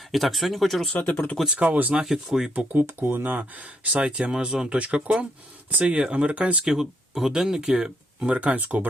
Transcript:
І так, сьогодні хочу розказати про таку цікаву знахідку і покупку на сайті amazon.com. Це є американські годинники американського.